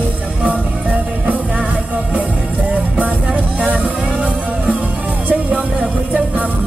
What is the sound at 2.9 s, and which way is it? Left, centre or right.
Music, right.